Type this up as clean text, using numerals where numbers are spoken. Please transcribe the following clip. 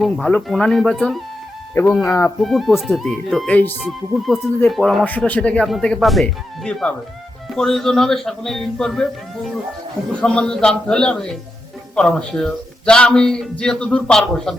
এবং ভালো পোনা নির্বাচন এবং পুকুর প্রস্তুতি। তো এই পুকুর প্রস্তুতির যে পরামর্শটা সেটা কি আপনার থেকে পাবে? দিয়ে পাবে। প্রয়োজন হবে সেখানে ঋণ করবে। পুকুর সম্বন্ধে জানতে হলে আমি পরামর্শ যা আমি যত দূর পারবো।